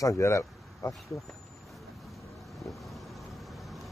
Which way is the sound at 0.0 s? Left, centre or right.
Left.